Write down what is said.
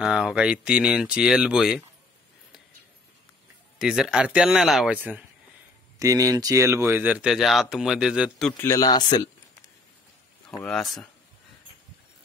हा हो का, ही 3 इंची एल्बो आहे. ती जर अरे त्याला नाही लावायचं, 3 इंची एल्बो आहे, जर त्याच्या आतमध्ये जर तुटलेला असेल, हो का असं.